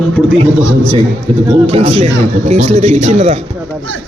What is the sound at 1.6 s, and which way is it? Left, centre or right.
A man's voice, right.